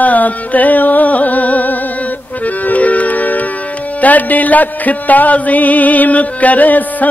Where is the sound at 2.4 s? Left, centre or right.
Left.